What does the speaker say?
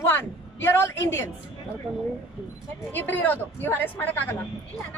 One. We are all Indians. ಇಬ್ರು ಇರೋದು, ನೀವು ಅರೆಸ್ಟ್ ಮಾಡಕ್ಕಾಗಲ್ಲ.